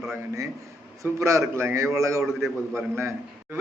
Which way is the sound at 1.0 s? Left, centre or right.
Right.